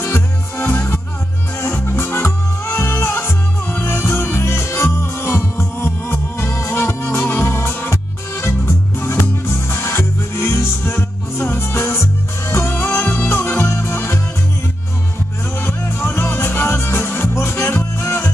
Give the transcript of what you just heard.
A mejorarte con los amores de un rico. Qué feliz te la pasaste con tu nuevo cariñito, pero luego lo dejaste porque no era de